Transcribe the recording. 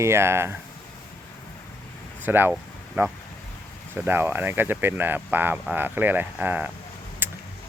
สะเดาเนาะ สะเดาอันนั้นก็จะเป็นปลาเขาเรียกอะไร